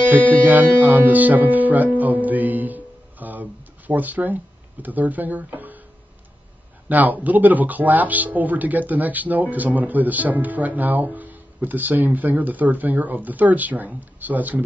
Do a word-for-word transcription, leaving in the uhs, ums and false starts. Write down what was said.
Pick again on the seventh fret of the uh, fourth string with the third finger. Now, a little bit of a collapse over to get the next note, because I'm going to play the seventh fret now with the same finger, the third finger of the third string. So that's going to